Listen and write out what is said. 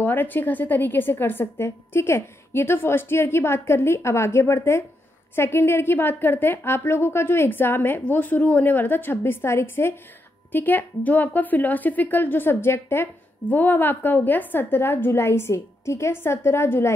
और अच्छे खासे तरीके से कर सकते हैं, ठीक है। ये तो फर्स्ट ईयर की बात कर ली, अब आगे बढ़ते हैं सेकेंड ईयर की बात करते हैं। आप लोगों का जो एग्ज़ाम है वो शुरू होने वाला था 26 तारीख से, ठीक है। जो आपका फिलोसफिकल जो सब्जेक्ट है वो अब आपका हो गया 17 जुलाई से, ठीक है, 17 जुलाई।